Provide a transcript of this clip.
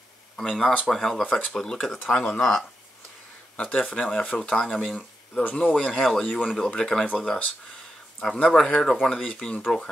I mean, that's one hell of a fixed blade. Look at the tang on that. That's definitely a full tang. I mean, there's no way in hell that you're going to be able to break a knife like this. I've never heard of one of these being broken.